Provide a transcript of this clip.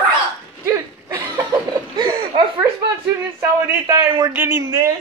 Dude, our first monsoon in Sahuarita and we're getting this.